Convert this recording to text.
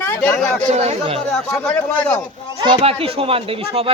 সবাইকে সমান দেবি, সবাই।